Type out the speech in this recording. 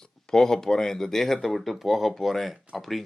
போக போறேன், இந்த தேகத்தை விட்டு போக போறேன் அப்படின்னு.